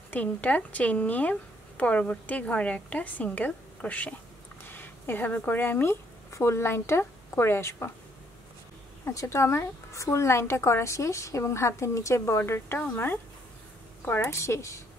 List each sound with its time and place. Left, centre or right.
0.1 s a woman's voice: centre
9.1 s a woman's voice: left
12.7 s a woman's voice: left